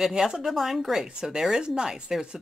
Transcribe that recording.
It has a divine grace, so there is nice.